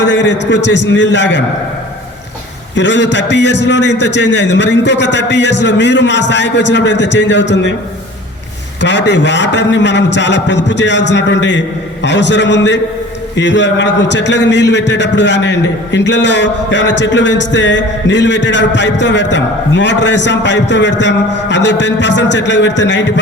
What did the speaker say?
దగ్గర ఎత్తుకొచ్చేసి నీళ్ళు తాగాం. ఈరోజు 30 ఇయర్స్లోనే ఇంత చేంజ్ అయింది. మరి ఇంకొక 30 ఇయర్స్లో మీరు మా స్థాయికి వచ్చినప్పుడు ఎంత చేంజ్ అవుతుంది? కాబట్టి వాటర్ని మనం చాలా పొదుపు చేయాల్సినటువంటి అవసరం ఉంది. మనకు చెట్లకు నీళ్లు పెట్టేటప్పుడు కానివ్వండి, ఇంట్లలో ఏమైనా చెట్లు పెంచితే నీళ్లు పెట్టేటప్పుడు పైప్తో పెడతాం, మోటార్ వేస్తాం, పైప్తో పెడతాం. అందులో 10% చెట్లకు పెడితే 90.